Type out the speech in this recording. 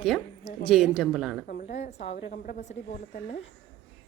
ജെയിൻ ടെമ്പിളാണ്. നമ്മളുടെ സാവുരകമ്പട ബസടി പോലെ തന്നെ.